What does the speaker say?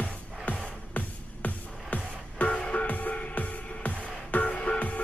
(no speech)